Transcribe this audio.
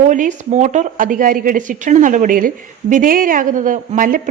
Police motor അധികാരികളുടെ ശിക്ഷണ നടപടികളിൽ വിധേയരാകുന്നത് മല്ലപ്പള്ളി.